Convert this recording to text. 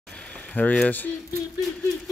There he is.